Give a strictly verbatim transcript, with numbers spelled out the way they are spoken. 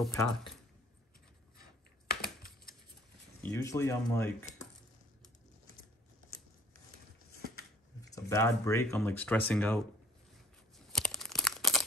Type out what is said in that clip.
Pack. Usually I'm like, if it's a bad break, I'm like stressing out.